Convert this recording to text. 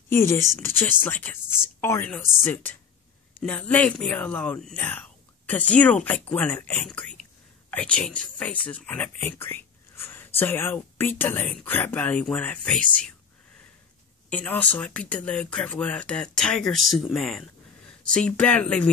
You just like an ordinary suit. Now leave me alone now, 'cause you don't like when I'm angry. I change faces when I'm angry. So I will beat the living crap out of you when I face you. And also, I beat the living crap out of that tiger suit man. So you better leave me.